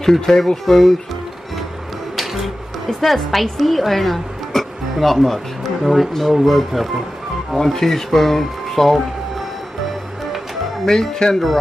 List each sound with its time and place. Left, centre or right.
0.0 s speech: centre
2.1 s music: centre
2.9 s a woman's voice: centre
7.5 s speech: centre
10.9 s speech: centre